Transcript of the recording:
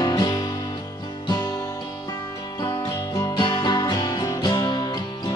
(no speech)